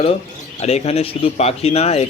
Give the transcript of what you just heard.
আর এখানে শুধু পাখি না।